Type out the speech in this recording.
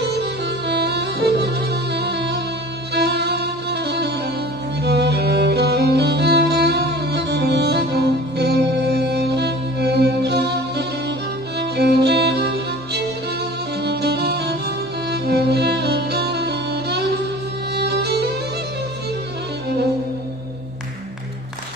(no speech)